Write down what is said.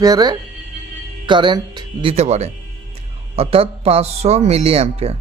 অ্যাম্পিয়ারের কারেন্ট দিতে পারে, অর্থাৎ 500 মিলি অ্যাম্পিয়ার।